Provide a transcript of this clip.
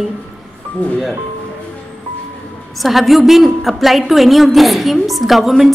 Oh, yeah. So have you been applied to any of these schemes, government